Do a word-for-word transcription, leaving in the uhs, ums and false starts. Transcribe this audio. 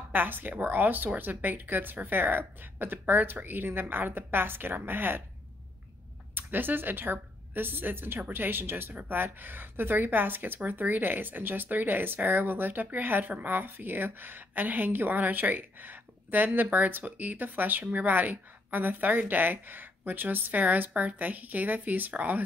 Basket were all sorts of baked goods for Pharaoh, but the birds were eating them out of the basket on my head. This is interp- This is its interpretation, Joseph replied. The three baskets were three days. In just three days, Pharaoh will lift up your head from off you and hang you on a tree. Then the birds will eat the flesh from your body. On the third day, which was Pharaoh's birthday, he gave a feast for all his